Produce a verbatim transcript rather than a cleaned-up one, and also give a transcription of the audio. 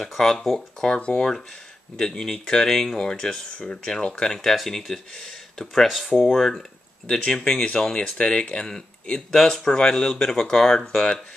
A cardboard, cardboard that you need cutting, or just for general cutting tasks you need to, to press forward. The jimping is only aesthetic, and it does provide a little bit of a guard, but